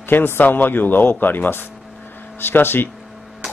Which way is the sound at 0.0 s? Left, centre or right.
Left.